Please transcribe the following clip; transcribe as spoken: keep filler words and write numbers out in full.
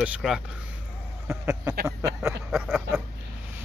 Scrap.